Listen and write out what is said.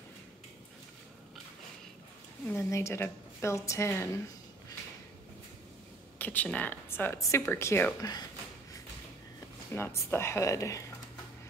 And then they did a built-in kitchenette, so it's super cute. And that's the hood.